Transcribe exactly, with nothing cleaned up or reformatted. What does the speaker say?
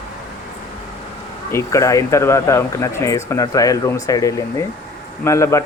ఇక్కడ అయిన తర్వాత ఆమెకు నచ్చిన వేసుకున్న trial room side వెళ్ళింది. మళ్ళీ.